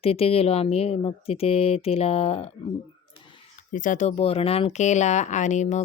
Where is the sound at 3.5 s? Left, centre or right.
Left.